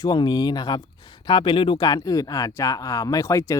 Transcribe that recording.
ช่วงนี้นะครับ ถ้าเป็นฤดูกาลอื่นอาจจะไม่ค่อยเจอ